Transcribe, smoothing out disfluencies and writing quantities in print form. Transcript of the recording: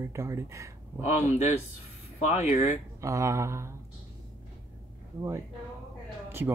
Retarded. There's fire. What? Keep